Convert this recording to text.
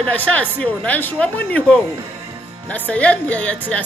Na ɛhyɛ ase o, nanso wɔn nni hɔ o. Na sɛ yɛn deɛ yɛte.